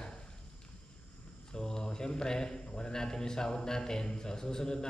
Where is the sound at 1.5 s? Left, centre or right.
Centre.